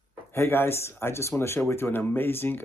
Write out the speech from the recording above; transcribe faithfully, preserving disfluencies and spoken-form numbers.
Hey guys, I just want to share with you an amazing,